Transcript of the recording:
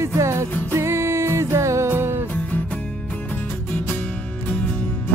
Jesus, Jesus.